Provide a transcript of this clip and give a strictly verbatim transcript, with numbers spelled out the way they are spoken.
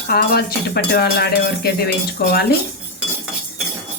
ఆవాలు చిటుపట్టు వాళ్ళు ఆడే వరకు అయితే వేయించుకోవాలి.